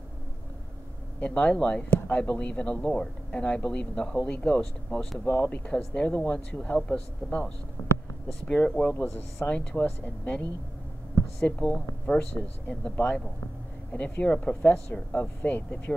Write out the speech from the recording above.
In my life, I believe in a Lord, and I believe in the Holy Ghost most of all because they're the ones who help us the most. The spirit world was assigned to us in many simple verses in the Bible. And if you're a professor of faith, if you're